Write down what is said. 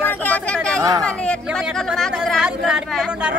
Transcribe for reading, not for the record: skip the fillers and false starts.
Gas అంటే మళ్ళీ ఎట్లా బతకాలి? మాకు.